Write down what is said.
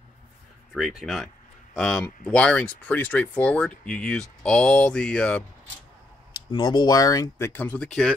318i. The wiring's pretty straightforward. You use all the normal wiring that comes with the kit.